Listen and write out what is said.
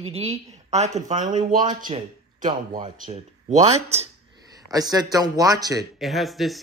DVD. I can finally watch it. Don't watch it. What? I said don't watch it. It has this